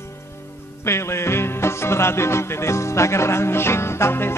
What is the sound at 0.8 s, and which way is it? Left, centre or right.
Music, left.